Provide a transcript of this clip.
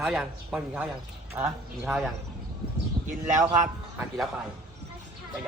ข้าวยังม่อนกินข้าวยัง ฮะ กินข้าวยัง กินแล้วครับ อ่ะกินแล้วไป